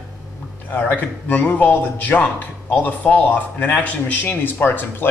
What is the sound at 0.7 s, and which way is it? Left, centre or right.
A man's voice, left.